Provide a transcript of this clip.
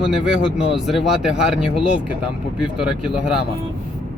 Невигодно зривати гарні головки там по 1,5 кілограма.